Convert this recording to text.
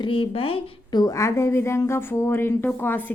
3/2. అదేవిధంగా 4 into cos.